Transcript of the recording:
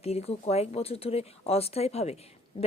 দীর্ঘ কয়েক বছর ধরে অস্থায়ীভাবে।